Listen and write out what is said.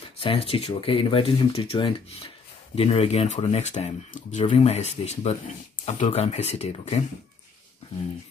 Science teacher, okay, inviting him to join dinner again for the next time, observing my hesitation. But Abdul Kalam hesitated, okay.